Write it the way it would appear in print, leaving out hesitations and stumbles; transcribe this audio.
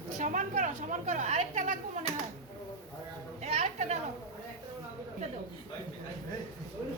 সমান করো, সমান করো। আরেকটা লাগবে মনে হয়। আরেকটা দাও।